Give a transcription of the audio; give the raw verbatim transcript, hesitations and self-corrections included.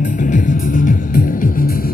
(no speech)